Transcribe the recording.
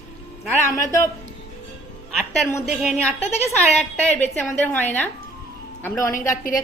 আর আমরা তো 8টার মধ্যে খেয়ে নিই, 8টা থেকে 8:30 এর বেশি আমাদের হয় না, আমরা অনেক রাত্রিরে।